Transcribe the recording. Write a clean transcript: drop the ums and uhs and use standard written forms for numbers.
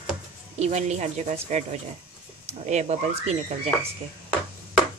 Evenly हर जगह spread हो जाए और एयर बबल्स भी निकल जाए इसके।